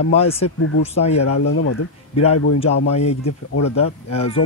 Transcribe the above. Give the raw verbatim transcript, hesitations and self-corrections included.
Maalesef bu burstan yararlanamadım. Bir ay boyunca Almanya'ya gidip orada e,